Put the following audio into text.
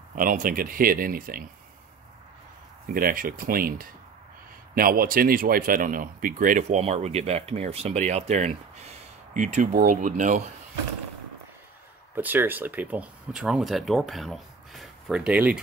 I don't think it hit anything. I think it actually cleaned. Now, what's in these wipes, I don't know. It'd be great if Walmart would get back to me or if somebody out there in YouTube world would know. But seriously, people, what's wrong with that door panel? For a daily